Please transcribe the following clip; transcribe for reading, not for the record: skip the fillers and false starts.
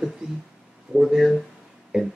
Empathy for them and